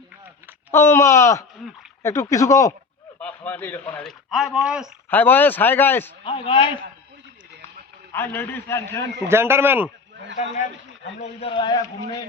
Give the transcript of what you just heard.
ও মা, একটু কিছু কও। Hi boys. Hi boys, hi guys. Hi guys. Hi ladies and gents. Gentleman. Gentlemen, हम लोग इधर आया घूमने।